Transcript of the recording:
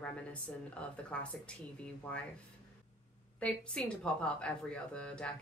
Reminiscent of the classic TV wife. They seem to pop up every other decade.